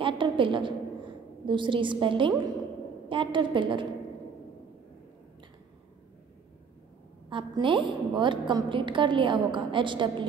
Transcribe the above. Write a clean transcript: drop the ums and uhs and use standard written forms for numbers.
Caterpillar. दूसरी spelling caterpillar. आपने work complete कर लिया होगा।